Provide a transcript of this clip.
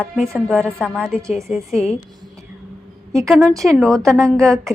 బాప్తిసం ద్వారా సమాధి చేసేసి ఇక నుంచి నూతనంగా.